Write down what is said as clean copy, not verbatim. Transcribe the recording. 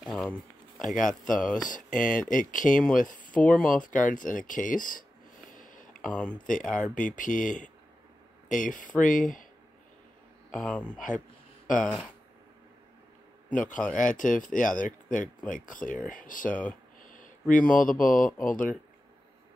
I got those, and it came with 4 mouth guards in a case. They are BPA free, no color additive. Yeah, they're like clear. So remoldable, older.